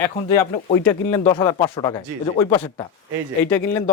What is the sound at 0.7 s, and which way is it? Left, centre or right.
Speech, centre.